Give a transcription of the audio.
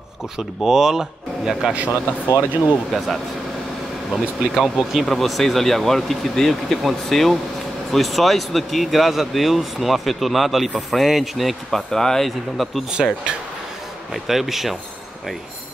Ficou show de bola. E a caixona tá fora de novo, pesado. Vamos explicar um pouquinho pra vocês ali agora o que que deu, o que que aconteceu. Foi só isso daqui, graças a Deus, não afetou nada ali pra frente, nem aqui pra trás, então tá tudo certo. Mas tá aí o bichão, aí.